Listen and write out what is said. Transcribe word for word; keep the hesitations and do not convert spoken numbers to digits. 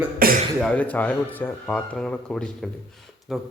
രാവിലെ ചായ കുടിച്ച പാത്രങ്ങളൊക്കെ ഇവിടെ ഇരിക്കുന്നുണ്ട്. ഇതൊക്കെ.